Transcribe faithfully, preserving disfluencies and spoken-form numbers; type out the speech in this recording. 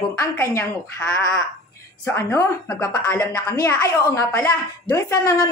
Ang kanyang mukha. So ano, magpapaalam na kami ha. Ay, oo nga pala, doon sa mga